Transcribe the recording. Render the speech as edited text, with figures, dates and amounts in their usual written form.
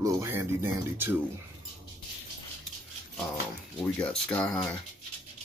Little handy dandy tool. We got Sky High.